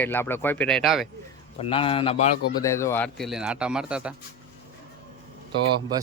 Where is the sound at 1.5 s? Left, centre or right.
Centre.